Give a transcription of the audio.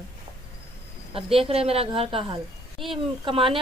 अब देख रहे हैं मेरा घर का हाल। ये कमाने।